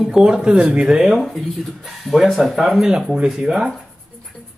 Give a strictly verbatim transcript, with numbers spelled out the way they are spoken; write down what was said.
Un corte del video. Voy a saltarme la publicidad.